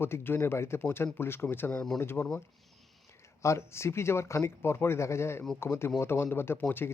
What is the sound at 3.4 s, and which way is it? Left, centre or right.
A man's voice, left.